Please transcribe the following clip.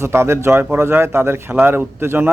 তাদের জয় পরাজয়, তাদের খেলার উত্তেজনা।